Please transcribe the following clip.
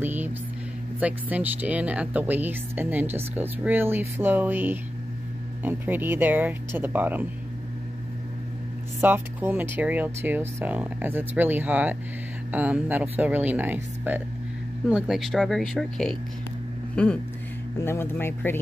Sleeves. It's like cinched in at the waist and then just goes really flowy and pretty there to the bottom. Soft, cool material too, so as it's really hot, that'll feel really nice. But look like strawberry shortcake. And then with my pretty